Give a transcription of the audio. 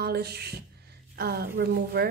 Polish remover.